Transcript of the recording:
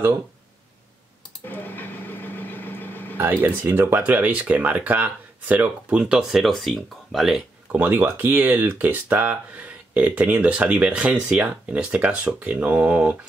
Ahí el cilindro 4 ya veis que marca 0.05, ¿vale? Como digo, aquí el que está teniendo esa divergencia, en este caso que no.